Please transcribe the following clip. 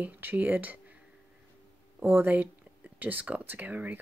Cheated, or they just got together really.